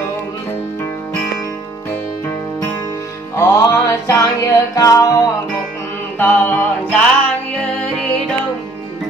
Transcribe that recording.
Ơ sang yơh kâo gŭk tơ sang yơh ri dong.